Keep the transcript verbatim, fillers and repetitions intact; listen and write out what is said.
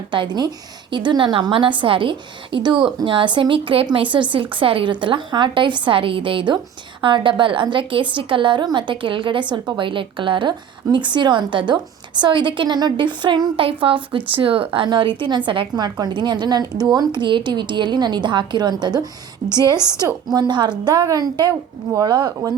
ಮಾಡ್ತಾ ಇದ್ದೀನಿ. ಇದು ನನ್ನ ಅಮ್ಮನ ಸ್ಯಾರಿ. ಇದು semi crepe Mysuru silk sari ಇರುತ್ತಲ್ಲ, ಆ ಟೈಪ್ ಸ್ಯಾರಿ ಇದೆ ಇದು. ಡಬಲ್ ಅಂದರೆ ಕೇಸರಿ ಕಲರು ಮತ್ತು ಕೆಳಗಡೆ ಸ್ವಲ್ಪ violet colour mix ಇರೋ ಅಂಥದ್ದು. ಸೊ ಇದಕ್ಕೆ ನಾನು different type of ಕುಚ್ಚು ಅನ್ನೋ ರೀತಿ ನಾನು ಸೆಲೆಕ್ಟ್ ಮಾಡ್ಕೊಂಡಿದ್ದೀನಿ. ಅಂದರೆ ನಾನು ಇದು ಓನ್ ಕ್ರಿಯೇಟಿವಿಟಿಯಲ್ಲಿ ನಾನು ಇದು ಹಾಕಿರೋವಂಥದ್ದು. ಜಸ್ಟ್ ಒಂದು ಅರ್ಧ ಗಂಟೆ ಒಳ ಒಂದು.